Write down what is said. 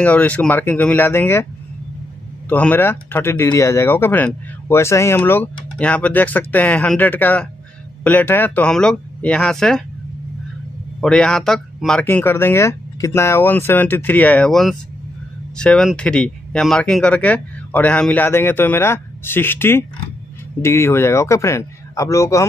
और इसको मार्किंग को मिला देंगे तो हमारा 30 डिग्री आ जाएगा। ओके फ्रेंड, वैसे ही हम लोग यहाँ पर देख सकते हैं 100 का प्लेट है, तो हम लोग यहाँ से और यहाँ तक मार्किंग कर देंगे। कितना है, 173 आया, 173। यहाँ मार्किंग करके और यहाँ मिला देंगे तो मेरा 60 डिग्री हो जाएगा। ओके फ्रेंड, आप लोगों को हम।